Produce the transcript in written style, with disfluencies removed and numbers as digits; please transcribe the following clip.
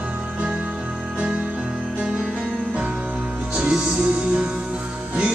It's easy.